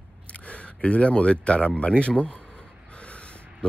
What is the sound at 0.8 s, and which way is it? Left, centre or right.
Speech, left.